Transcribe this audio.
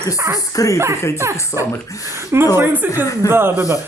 Скритих этих самих. Ну, в принципі, да.